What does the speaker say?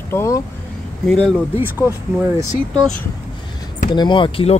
Todo. Miren los discos nuevecitos. Tenemos aquí lo